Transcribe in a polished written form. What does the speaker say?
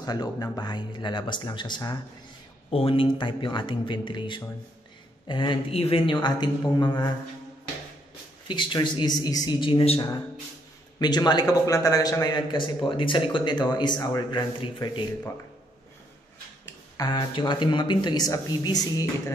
Sa loob ng bahay. Lalabas lang siya sa awning type yung ating ventilation. And even yung atin pong mga fixtures is ECG na siya. Medyo maalikabok lang talaga siya ngayon kasi po, dito sa likod nito is our Grand Riverdale po. At yung ating mga pinto is a PVC. Ito.